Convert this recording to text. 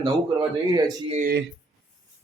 નવું કરવા જઈ રહ્યા છીએ.